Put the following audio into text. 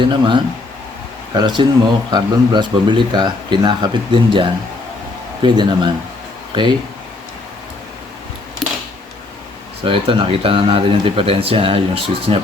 Naman, kalasin mo, carbon brush, bumili ka, kinakapit din dyan, pwede naman. Okay? So ito, nakita na natin yung diferensya, yung switch niya.